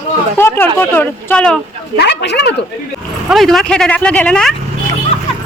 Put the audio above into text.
কোটর কোটর চলো। দাঁড়া, পয়সা নেবো তো। ওই তোমার খেতে ডাকলো, গেলে না?